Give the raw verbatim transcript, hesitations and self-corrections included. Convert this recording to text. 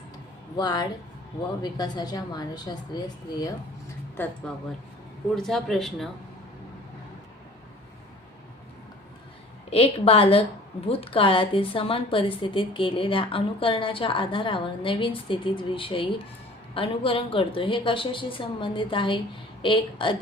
वाढ व विकासाच्या मानसशास्त्रीय स्त्रीय तत्वावर. पुढचा प्रश्न, एक बालक भूतकाळातील समान परिस्थितीत केलेल्या अनुकरणाच्या आधारावर नवीन स्थितीत विषयी अनुकरण करतो, हे कशाशी संबंधित आहे? एक.